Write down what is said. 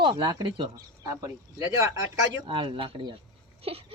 લાકડી ચો. આ પડી, લેજો, અટકાવજો. આ લાકડી આ.